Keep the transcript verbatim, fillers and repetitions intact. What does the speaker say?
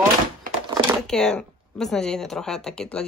Są takie beznadziejne trochę, takie dla